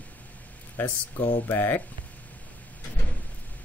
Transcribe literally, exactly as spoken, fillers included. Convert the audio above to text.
Let's go back.